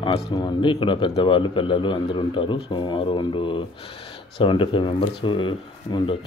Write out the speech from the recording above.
ఆశ్రమం అండి. ఇక్కడ పెద్దవాళ్ళు, పిల్లలు అందరూ ఉంటారు. So around 75 members ఉండొచ్చు.